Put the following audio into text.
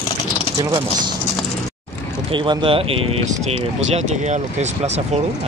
Y nos vemos. Ok, banda, pues ya llegué a lo que es Plaza Forum.